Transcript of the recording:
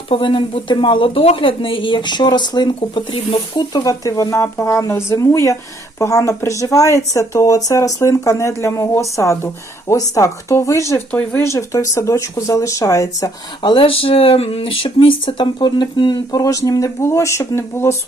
Повинен бути малодоглядний, і якщо рослинку потрібно вкутувати, вона погано зимує, погано приживається, то ця рослинка не для мого саду. Ось так, хто вижив, той вижив, той в садочку залишається. Але ж, щоб місце там порожнім не було, щоб не було.